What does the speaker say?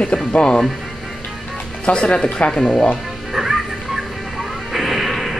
Pick up a bomb. Toss it at the crack in the wall.